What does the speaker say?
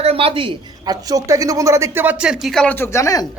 মাদি। আর চোখটা কিন্তু বন্ধুরা দেখতে পাচ্ছেন কি কালার চোখ জানেন?